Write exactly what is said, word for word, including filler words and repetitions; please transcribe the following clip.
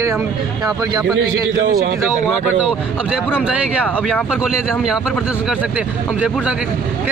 हम यहाँ पर ज्ञापन देंगे, यूनिवर्सिटी जाओ, वहाँ पर जाओ। अब जयपुर हम जाए क्या? अब यहाँ पर कॉलेज है, हम यहाँ पर प्रदर्शन कर सकते हैं, हम जयपुर जाके।